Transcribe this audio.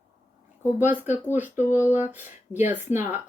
Ковбаска коштувала м'ясна.